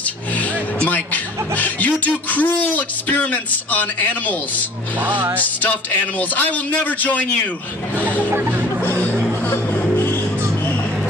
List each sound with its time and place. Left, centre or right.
0.8 s speech: left
5.0 s speech: right
5.4 s speech: left
8.3 s speech: right
8.8 s a sound: left
9.9 s music: left